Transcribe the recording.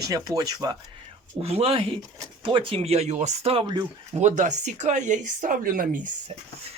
Почва у влагі, потім я його ставлю, вода стікає і ставлю на місце.